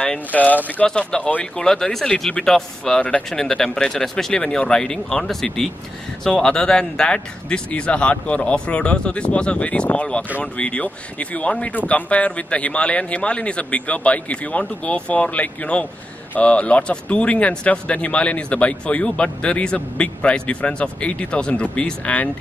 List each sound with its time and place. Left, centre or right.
0.3 s speech: left
0.8 s speech: centre
3.0 s speech: left
3.3 s speech: centre; by 22.3 s left